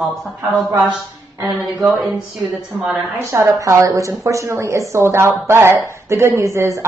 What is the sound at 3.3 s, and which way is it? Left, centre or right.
A woman's voice, right.